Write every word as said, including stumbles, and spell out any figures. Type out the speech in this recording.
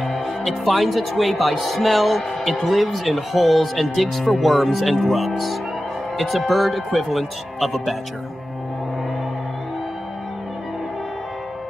It finds its way by smell, it lives in holes and digs for worms and grubs. It's a bird equivalent of a badger.